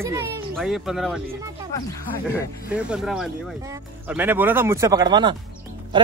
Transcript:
भाई ये 15 वाली है, ये 15 वाली है भाई। और मैंने बोला था मुझसे पकड़वाना। अरे।